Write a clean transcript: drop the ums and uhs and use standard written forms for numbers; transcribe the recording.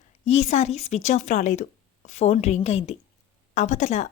ఈసారి switch off రాలేదు. Phone ring అయింది. అవతల.